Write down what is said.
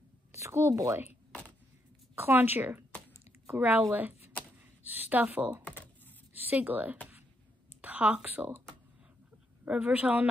Schoolboy, Clauncher, Growlithe, Stufful, Sigilyph, Toxel, Reverse Holo.